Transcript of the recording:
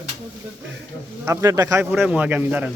আপনারটা খাই পুরাই আগে আমি, দাঁড়ান।